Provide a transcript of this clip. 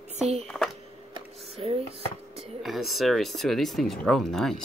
See, Series 2. And Series 2. These things roll nice.